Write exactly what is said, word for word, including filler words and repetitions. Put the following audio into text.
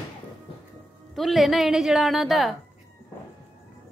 तू लेना इन्हें जलाना था।